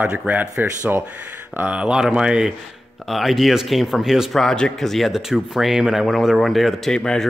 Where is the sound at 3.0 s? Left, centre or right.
Centre.